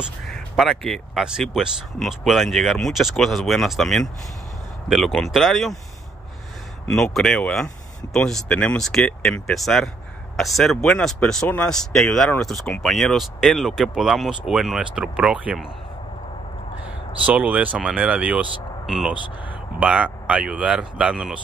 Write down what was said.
Para que así pues nos puedan llegar muchas cosas buenas también. De lo contrario, no creo, ¿verdad? Entonces tenemos que empezar a ser buenas personas y ayudar a nuestros compañeros en lo que podamos o en nuestro prójimo. Solo de esa manera Dios nos va a ayudar dándonos.